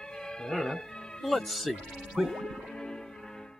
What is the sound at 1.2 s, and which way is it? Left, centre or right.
Speech, centre.